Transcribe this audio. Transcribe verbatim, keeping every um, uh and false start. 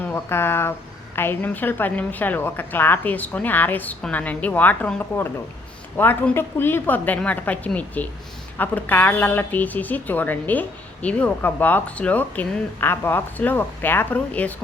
ఒక ఐదు నిమిషాలు పది నిమిషాలు ఒక క్లాత్ వేసుకొని ఆరేసుకున్నానండి. వాటర్ ఉండకూడదు, వాటర్ ఉంటే కుళ్ళిపోద్ది అనమాట పచ్చిమిర్చి. అప్పుడు కాళ్ళల్లో తీసేసి చూడండి, ఇవి ఒక బాక్స్లో కింద ఆ బాక్స్లో ఒక పేపరు వేసుకు.